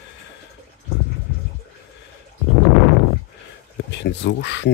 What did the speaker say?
Wenn ich ihn so